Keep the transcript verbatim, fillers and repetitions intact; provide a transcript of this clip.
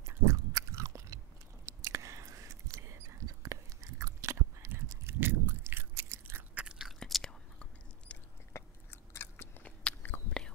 Si desean suscribirse, lo pueden hacer. Así que vamos a comenzar. Me compré.